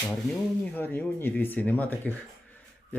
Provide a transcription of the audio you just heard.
Гарнюні, гарнюні. Дивіться, нема таких.